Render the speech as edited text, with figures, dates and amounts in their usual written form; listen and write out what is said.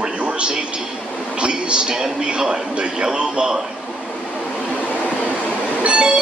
For your safety, please stand behind the yellow line.